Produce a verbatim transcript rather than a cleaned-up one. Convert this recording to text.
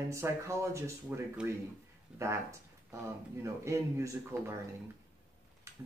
And psychologists would agree that, um, you know, in musical learning,